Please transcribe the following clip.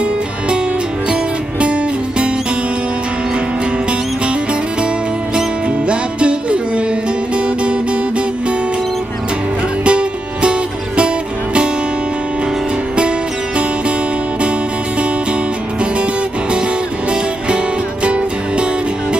After the rain.